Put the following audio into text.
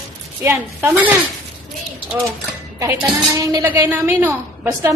Yan, tama na. Oh, kahit ano na yung nilagay namin, oh. Basta.